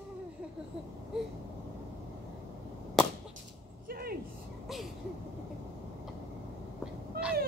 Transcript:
Jeez.